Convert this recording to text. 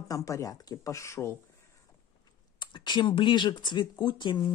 Порядке пошел. Чем ближе к цветку, тем